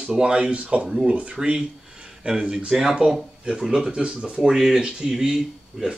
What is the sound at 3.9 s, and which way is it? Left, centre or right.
Speech, right.